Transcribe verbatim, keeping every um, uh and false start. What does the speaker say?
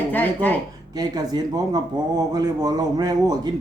ใช่ แล้วก็แกเกษียณพร้อมกับผอก็เลยบอกเราไม่ได้วัวกิน